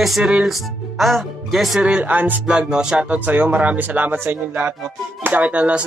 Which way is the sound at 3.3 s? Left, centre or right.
Right.